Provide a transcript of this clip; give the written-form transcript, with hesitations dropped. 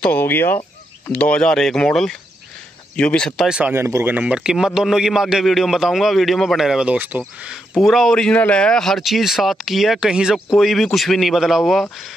तो हो गया 2001 model, UP 27 Shahjahanpur का नंबर। कीमत दोनों की मैं आगे वीडियो में बताऊंगा, वीडियो में बने रहे दोस्तों। पूरा ओरिजिनल है, हर चीज़ साथ की है, कहीं से कोई भी कुछ भी नहीं बदला हुआ।